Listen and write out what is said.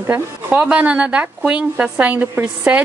Pó banana da Queen tá saindo por R$